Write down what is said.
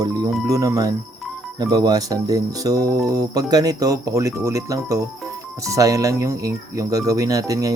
Yung blue naman, nabawasan din. So, pag ganito, paulit-ulit lang to. Masasayang lang yung ink. Yung gagawin natin ngayon.